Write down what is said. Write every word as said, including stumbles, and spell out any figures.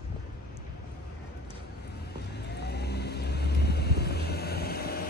(no speech)